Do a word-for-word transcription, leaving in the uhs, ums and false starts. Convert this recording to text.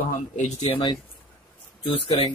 हम H D M I choose करेंगे।